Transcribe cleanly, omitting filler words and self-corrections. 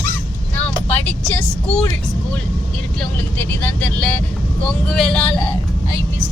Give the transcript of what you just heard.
நான் படிச்ச ஸ்கூல் இருட்டில் உங்களுக்கு தெரியுதான்னு தெரியல. கொங்கு வேளாளர். I miss.